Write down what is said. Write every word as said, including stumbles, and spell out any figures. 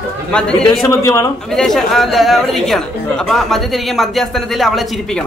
വിദേശ മദ്യമാണോ? വിദേശ അവിടെ ഇരിക്കുകയാണ്. അപ്പൊ മദ്യത്തിരിക്കുക, മധ്യസ്ഥനത്തിൽ അവളെ ചിരിപ്പിക്കണം.